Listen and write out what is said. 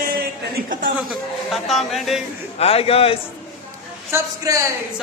Training खत्म। खत्म, ending. Hi guys. Subscribe.